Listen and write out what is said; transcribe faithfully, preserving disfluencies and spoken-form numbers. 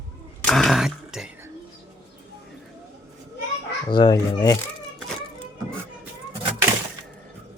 આ તે જોઈ લે ભાઈ.